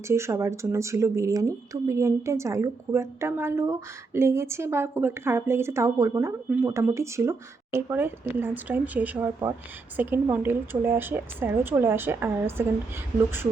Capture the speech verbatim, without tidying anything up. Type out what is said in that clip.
সবার জন্য ছিল বিরিয়ানি। তো বিরিয়ানিটা যাই হোক খুব একটা ভালো লেগেছে বা খুব একটা খারাপ লেগেছে তাও বলবো না, মোটামুটি ছিল। এরপরে লাঞ্চ টাইম শেষ হওয়ার পর সেকেন্ড মডেল চলে আসে, স্যারও চলে আসে, আর সেকেন্ড লুক।